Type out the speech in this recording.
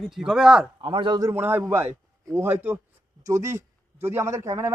কি ঠিক হবে? আর আমার যতদূর মনে হয় বুবাই, ও হয়তো যদি আমাদের ক্যামেরা।